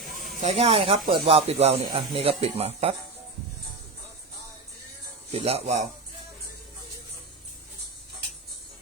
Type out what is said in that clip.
ใช้ง่ายนะครับ เปิดวาล์วปิดวาล์วนี่อ่ะนี่ก็ปิดมาปั๊บ ปิดแล้ววาล์ว